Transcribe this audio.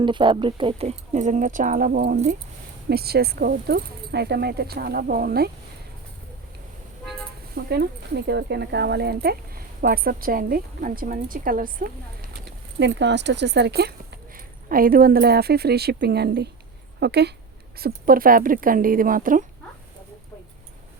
Fabric అయితే నిజంగా చాలా బాగుంది, మిస్ చేసుకోవద్దు. ఐటమ్ అయితే చాలా బాగున్నాయి. ఓకేనా? మీకు ఎవరికైనా కావాలి అంటే వాట్సాప్ చేయండి. మంచి మంచి కలర్స్. దీని కాస్ట్ వచ్చేసరికి 550, ఫ్రీ షిప్పింగ్ అండి. Okay, super fabric అండి ఇది మాత్రం.